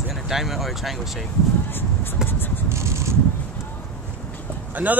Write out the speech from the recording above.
In a diamond or a triangle shape. Another